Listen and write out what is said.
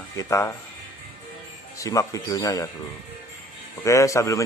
Kita simak videonya ya bro. Oke, sambil